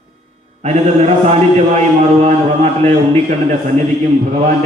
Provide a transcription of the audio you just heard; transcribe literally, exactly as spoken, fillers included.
അതിനകത്ത് നിറസാന്നിധ്യമായി മാറുവാൻ ഉറനാട്ടിലെ ഉണ്ണിക്കണ്ണന്റെ സന്നിധിക്കും ഭഗവാന്റെ.